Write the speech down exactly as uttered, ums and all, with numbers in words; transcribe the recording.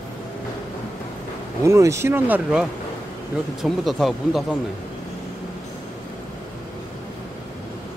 오늘은 쉬는 날이라 이렇게 전부 다 다 문 닫았네.